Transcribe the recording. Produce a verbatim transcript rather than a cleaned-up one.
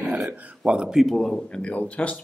at it, while the people in the Old Testament